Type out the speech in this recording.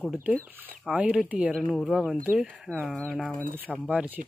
கொடுத்து 1200 ரூவா வந்து நான் வந்து சம்பாரிச்சிட்டேன்.